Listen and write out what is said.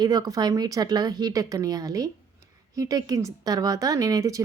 ఇది ఒక 5 మినిట్స్ అట్లాగా హీట్ ఎక్కనియాలి. హీట్ ఎక్కిన తర్వాత నేనైతే చిన్న